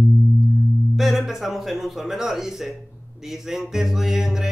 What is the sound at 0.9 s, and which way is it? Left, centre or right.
Speech, centre.